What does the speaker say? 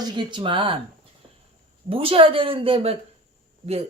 아시겠지만 모셔야 되는데 막.